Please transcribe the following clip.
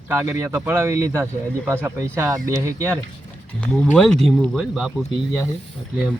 કાગરિયા તો પડાવી લીધા છે, હજી પાછા પૈસા દેહે ક્યારે? ધીમું બોલ, ધીમું બોલ, બાપુ પી ગયા છે એટલે એમ.